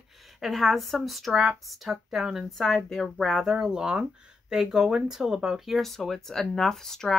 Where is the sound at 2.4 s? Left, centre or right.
Centre.